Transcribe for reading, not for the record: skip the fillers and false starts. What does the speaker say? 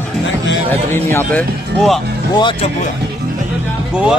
बेहतरीन यहाँ पे। गोवा गोवा चपोरा गोवा।